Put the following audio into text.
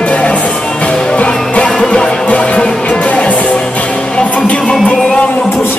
Best. Rock, rock, rock, rock with the best. Unforgivable, I'ma push.